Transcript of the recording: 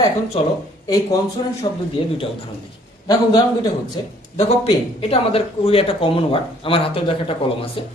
এখন চলো এই কনসোনেন্ট শব্দ দিয়ে দুইটা উদাহরণ দেখি। দেখো উদাহরণ দুইটা হচ্ছে, দেখো পেন, এটা আমাদের খুবই একটা কমন ওয়ার্ড, আমার হাতেও দেখো একটা কলম আছে।